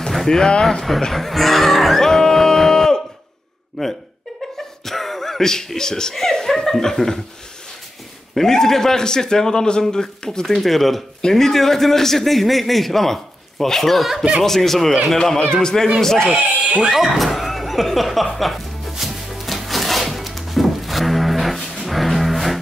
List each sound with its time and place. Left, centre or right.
0.3 s a man's voice: centre
1.1 s a sound: centre
3.8 s speech: centre
8.4 s a man's voice: centre
10.5 s a man's voice: centre
14.0 s speech: centre
14.4 s a man's voice: centre
15.2 s a man's voice: centre
16.3 s speech: right
16.9 s speech: centre
18.2 s music: centre